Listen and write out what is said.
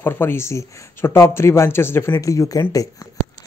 For EC. So top 3 branches definitely you can take.